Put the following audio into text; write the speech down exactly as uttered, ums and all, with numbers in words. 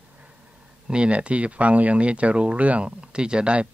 นี่แหละที่ฟังอย่างนี้จะรู้เรื่องที่จะได้